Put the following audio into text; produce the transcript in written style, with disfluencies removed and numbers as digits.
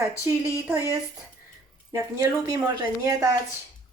Chili to jest. Jak nie lubi, może nie dać.